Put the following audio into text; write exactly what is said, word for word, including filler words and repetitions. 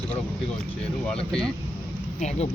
కూడా ఉట్టిగా వచ్చారు వాళ్ళకి.